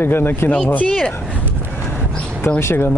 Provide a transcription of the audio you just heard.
Chegando aqui na rua. Mentira! Estamos chegando.